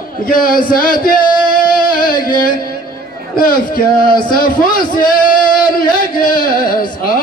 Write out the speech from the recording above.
Gas atig, nefk-as afus-inu yagas.